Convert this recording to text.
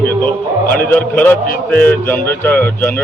घेतो आणि जर खरंच इथे जनरेटर.